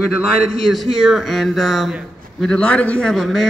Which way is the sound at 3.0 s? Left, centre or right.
Centre.